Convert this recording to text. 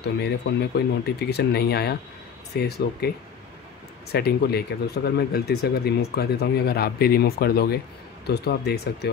तो मेरे फ़ोन में कोई नोटिफिकेशन नहीं आया फेस लॉक के सेटिंग को लेकर। दोस्तों अगर मैं गलती से अगर रिमूव कर देता हूँ या अगर आप भी रिमूव कर दोगे दोस्तों आप देख सकते हो।